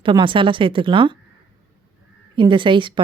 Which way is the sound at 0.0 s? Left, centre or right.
Centre.